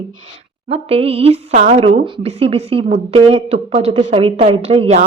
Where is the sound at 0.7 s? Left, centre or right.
Right.